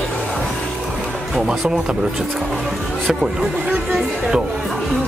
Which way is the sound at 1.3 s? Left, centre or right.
Centre.